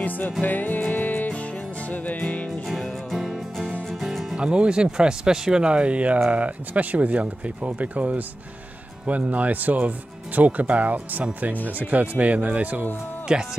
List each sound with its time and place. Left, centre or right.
0.4 s music: left
2.7 s music: centre
4.4 s speech: centre
13.3 s speech: centre